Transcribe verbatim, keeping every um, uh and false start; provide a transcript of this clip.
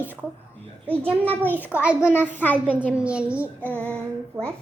Boisku. Wyjdziemy na boisko albo na sal będziemy mieli yy, W F.